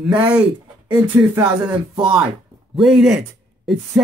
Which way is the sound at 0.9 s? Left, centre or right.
Centre.